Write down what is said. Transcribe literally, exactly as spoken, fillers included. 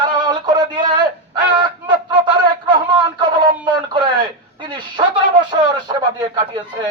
আড়াল করে দিয়ে একমাত্র তারেক রহমানকে অবলম্বন করে তিনি সতেরো বছর সেবা দিয়ে কাটিয়েছে।